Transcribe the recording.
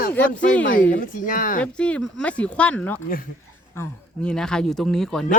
FC ไฟใหม่แล้วมันสิยาก FC ไม่สีควันเนาะ อ้าวนี่นะคะ อยู่ตรงนี้ก่อนเด้อ